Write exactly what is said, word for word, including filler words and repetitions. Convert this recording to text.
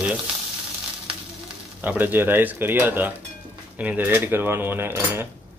આપણે જે રાઈસ કર્યા હતા એની અંદર એડ કરવાનું અને એને.